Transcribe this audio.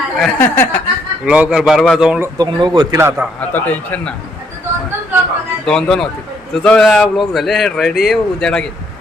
Blogger बरोबर दोन दोन लोक होतील आता. आता टेन्शन ना. दोन दोन होतील. तुझा ब्लॉग झाले रेडी, उद्या टाकेल.